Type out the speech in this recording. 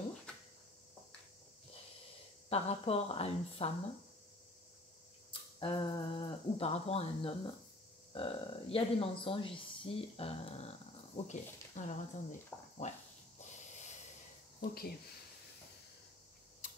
Par rapport à une femme ou par rapport à un homme. Il y a des mensonges ici. Ok, alors attendez. Ouais. Ok.